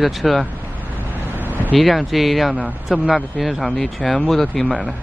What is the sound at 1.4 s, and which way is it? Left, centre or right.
Vehicle, right.